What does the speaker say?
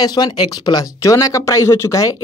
S1 X Plus जोना का price हो चुका है।